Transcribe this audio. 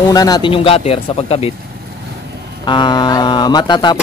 Una natin yung gutter sa pagkabit. Matatapos.